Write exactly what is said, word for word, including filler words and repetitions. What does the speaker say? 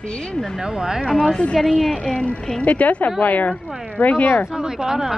See, the no wire. I'm also getting it in pink. It does have wire. No, It has wire. Oh, Right here. It's on the bottom.